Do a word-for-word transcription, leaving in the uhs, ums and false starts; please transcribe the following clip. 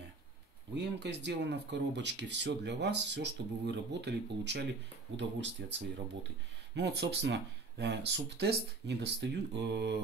Выемка сделана в коробочке. Все для вас, все, чтобы вы работали и получали удовольствие от своей работы. Ну вот, собственно, субтест не достаю, э,